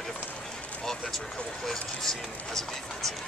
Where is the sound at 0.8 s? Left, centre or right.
Centre.